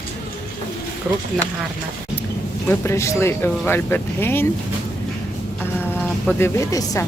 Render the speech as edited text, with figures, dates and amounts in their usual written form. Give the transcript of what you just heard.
Крупна, гарна. Ми прийшли в Альберт Гейн подивитися.